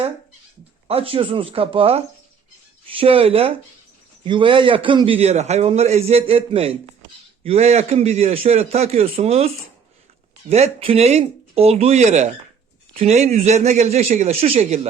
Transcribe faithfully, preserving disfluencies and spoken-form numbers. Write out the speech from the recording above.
Açıyorsunuz kapağı. Şöyle yuvaya yakın bir yere, hayvanları eziyet etmeyin. Yuvaya yakın bir yere şöyle takıyorsunuz ve tüneyin olduğu yere, tüneyin üzerine gelecek şekilde, şu şekilde.